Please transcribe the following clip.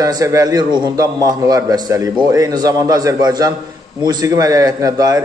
Vətənsevərlik ruhunda mahnılar bəstələyib. O, eyni zamanda Azərbaycan musiqi mədəniyyətinə dair.